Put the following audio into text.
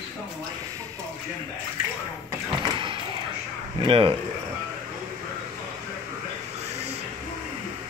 Yeah.